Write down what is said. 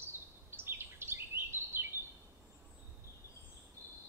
(no speech)